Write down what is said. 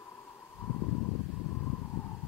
(no speech)